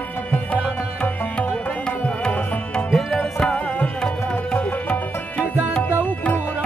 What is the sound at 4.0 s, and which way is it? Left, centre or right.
Tabla, centre.